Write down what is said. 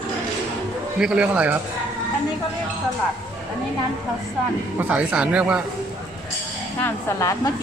นี่เขาเรียกอะไรครับ อันนี้ก็เรียกสลัด อันนี้น้ำข้าวสั้น ภาษาอีสานเรียกว่า น้ำสลัดเมื่อ